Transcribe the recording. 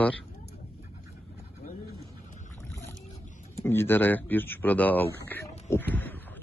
Var. Gider ayak bir çupra daha aldık. Of.